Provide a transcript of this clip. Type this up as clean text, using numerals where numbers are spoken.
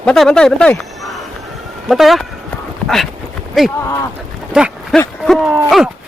Bantay, bantay, bantay. Bantay ah. Ah. Eh. Dah. Ah. Hup. Ah.